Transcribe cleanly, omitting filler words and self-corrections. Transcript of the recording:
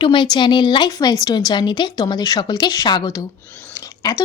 To my channel Life Milestone জার্নিতে তোমাদের সকলকে স্বাগত। এত।